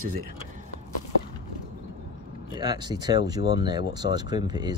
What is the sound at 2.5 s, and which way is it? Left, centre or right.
A man's voice, centre.